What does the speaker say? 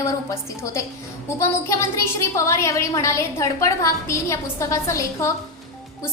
उपस्थित होते. उपमुख्यमंत्री श्री पवार यावेळी म्हणाले, धडपड भाग 3 या पुस्तकाचं लेखक.